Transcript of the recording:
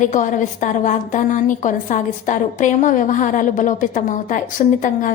గౌరవిస్తారు. వాగ్దానాన్ని కొనసాగిస్తారు. ప్రేమ వ్యవహారాలు బలోపేతమవుతాయి. సున్నితంగా.